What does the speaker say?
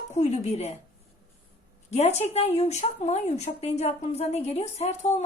Huylu biri. Gerçekten yumuşak mı? Yumuşak deyince aklımıza ne geliyor? Sert olma.